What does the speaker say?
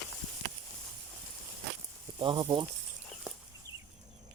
ต่อครับผม